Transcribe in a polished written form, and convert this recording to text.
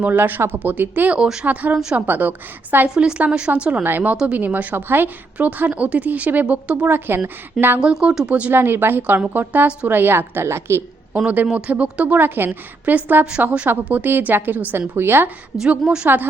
মোল্লার সভাপতিত্বে ও সাধারণ সম্পাদক সাইফুল ইসলামের সঞ্চালনায় মতবিনিময় সভায় প্রধান অতিথি হিসেবে বক্তব্য রাখেন নাঙ্গলকোট উপজেলা নির্বাহী কর্মকর্তা সুরাইয়া আক্তার লাকি। অন্যদের মধ্যে বক্তব্য রাখেন প্রেস ক্লাব সহ সভাপতি জাকির হোসেন ভূঁইয়া, যুগ্ম সাধারণ।